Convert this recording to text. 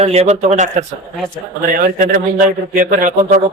Label ತಗೊಂಡ್ ಹಾಕ್ತಾರೆ sir. ಅಂದ್ರೆ ಯಾವ ರೀತಿ ಅಂದ್ರೆ ಮುಂದೆ ಇದ್ರ ಪೇಪರ್ ಹೇಳ್ಕೊಂತ ಹೋಗ್ಬೇಕು.